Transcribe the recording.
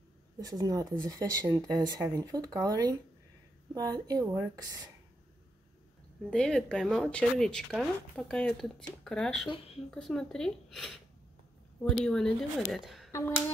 This is not as efficient as having food coloring, but it works. Дэвид поймал червячка, пока я тут крашу. Ну-ка смотри. What do you want to do with it? I'm gonna